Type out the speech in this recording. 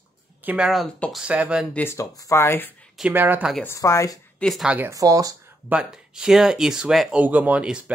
Chimera took 7, this took 5. Chimera targets 5, this target 4. But here is where Ogremon is